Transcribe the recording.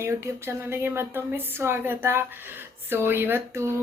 YouTube ಚಾನಲ್ಗೆ ಮತ್ತೊಮ್ಮೆ ಸ್ವಾಗತ. ಸೊ ಇವತ್ತು